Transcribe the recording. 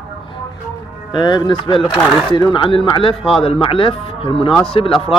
بالنسبة للإخوان يسألون عن المعلف، هذا المعلف المناسب لأفراخ.